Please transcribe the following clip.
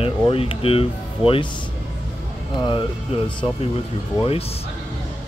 Or you can do voice, do a selfie with your voice.